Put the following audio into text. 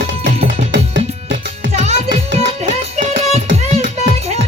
চাঁদকে ঢেকে রাখে মেঘের।